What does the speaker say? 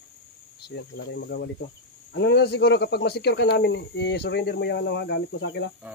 So yan, wala tayong magawa dito. Ano na lang siguro kapag masecure ka namin, i-surrender mo yung ano ha, gamit mo sa akin ha.